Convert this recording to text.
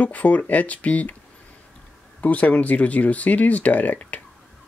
Look for HP 2700 series direct.